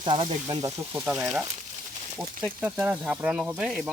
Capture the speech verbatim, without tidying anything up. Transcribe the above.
চারা দেখবেন দর্শক শ্রোতা ভাইয়েরা, প্রত্যেকটা চারা ঝাপড়ানো হবে এবং।